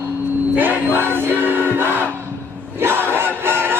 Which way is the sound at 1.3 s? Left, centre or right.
Right.